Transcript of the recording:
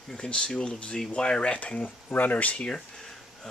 You can see all of the wire wrapping runners here.